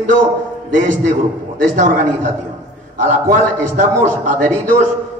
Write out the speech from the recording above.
De este grupo, de esta organización, a la cual estamos adheridos.